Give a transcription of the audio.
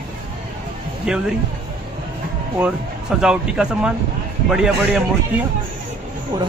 Jewellery और सजावटी का सामान, बढ़िया बढ़िया मूर्तियाँ और।